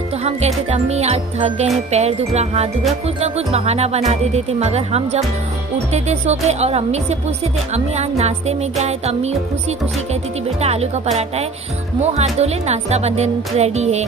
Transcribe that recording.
तो हम कहते थे अम्मी आज थक गए हैं, पैर दुख रहा, हाथ दुख रहा, कुछ ना कुछ बहाना बना देते थे। मगर हम जब उठते थे सो के और अम्मी से पूछते थे अम्मी आज नाश्ते में क्या है, तो अम्मी खुशी खुशी कहती थी बेटा आलू का पराठा है, मुँह हाथ धो ले, नाश्ता बन रेडी है।